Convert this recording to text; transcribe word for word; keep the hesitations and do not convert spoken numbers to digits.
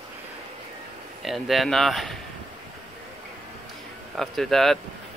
And then uh, after that,